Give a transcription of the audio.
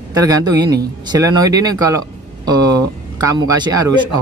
Tergantung ini solenoid ini kalau kamu kasih arus